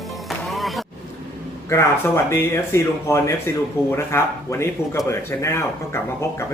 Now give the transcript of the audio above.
กราบสวัสดี FC ลุงพล FC ลุงภูนะครับ วันนี้ภูกระเบิด Channel ก็กลับมาพบกับ